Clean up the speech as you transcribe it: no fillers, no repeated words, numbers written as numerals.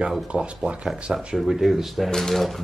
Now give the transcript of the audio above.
Out, gloss black, etc. We do the steering wheel.